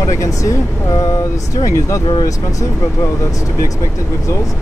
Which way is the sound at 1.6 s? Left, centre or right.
Left.